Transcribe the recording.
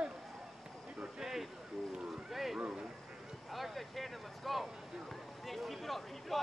Substitute for Monroe. I like that cannon, let's go. Keep it up, keep it up.